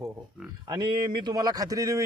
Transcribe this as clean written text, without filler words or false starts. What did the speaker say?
हो. आणि मी तुम्हाला खात्री देऊ.